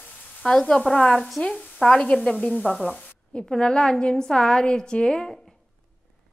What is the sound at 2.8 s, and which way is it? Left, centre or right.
A woman's voice, centre.